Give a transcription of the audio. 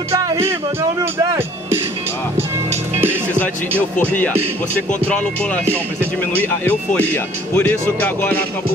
Da rima, na humildade. Precisa de euforia, você controla o coração, precisa diminuir a euforia. Por isso que agora acabou.